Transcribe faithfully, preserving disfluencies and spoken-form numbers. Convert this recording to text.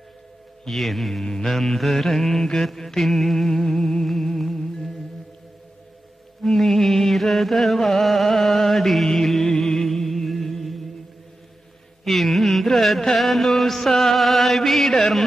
എന്നന്തരംഗത്തിൻ നീരദവാടിയിൽ ഇന്ദ്രധനുസായി വിടർന്ന.